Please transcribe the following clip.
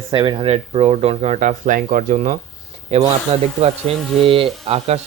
700 pro drone ক্যামেরাটা flying করার জন্য। এবং আপনারা দেখতে পাচ্ছেন যে আকাশ।